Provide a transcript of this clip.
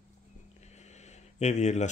Ev yerləşir.